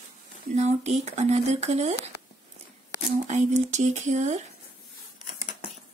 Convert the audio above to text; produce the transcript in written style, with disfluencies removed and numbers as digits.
Now take another color. Now I will take here.